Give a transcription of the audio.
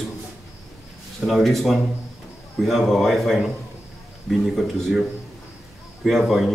So now this one, we have our y final being equal to 0. We have our